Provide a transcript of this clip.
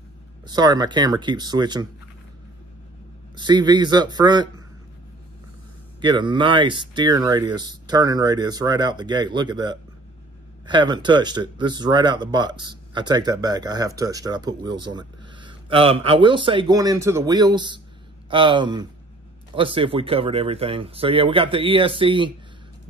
Sorry, my camera keeps switching. CV's up front. Get a nice steering radius, turning radius right out the gate. Look at that. Haven't touched it. This is right out the box. I take that back. I have touched it. I put wheels on it. I will say going into the wheels, let's see if we covered everything. So yeah, we got the ESC.